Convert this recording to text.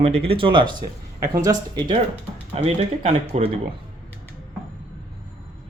Automatically চলে আসছে। এখন জাস্ট আমি এটাকে কানেক্ট করে দিব।